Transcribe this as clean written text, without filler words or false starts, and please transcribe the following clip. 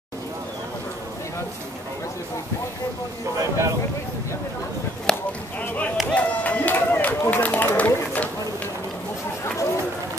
Was that a lot of work?